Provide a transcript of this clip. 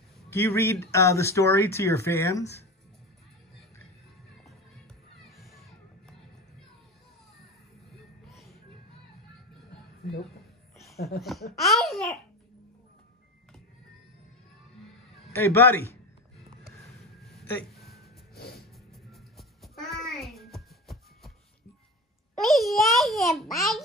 Can you read the story to your fans? Nope. Hey, buddy. Hey. Burn.